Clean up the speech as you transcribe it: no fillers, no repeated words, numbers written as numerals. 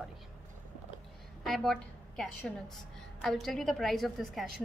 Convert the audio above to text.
I bought cashew nuts. I will tell you the price of this cashew.